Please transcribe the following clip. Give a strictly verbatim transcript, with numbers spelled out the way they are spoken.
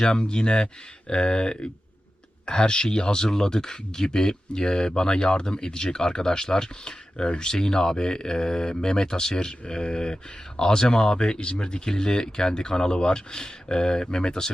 Yine e, her şeyi hazırladık gibi e, bana yardım edecek arkadaşlar. E, Hüseyin abi, e, Mehmet Asir, e, Azem abi, İzmir Dikilili kendi kanalı var. E, Mehmet Asir.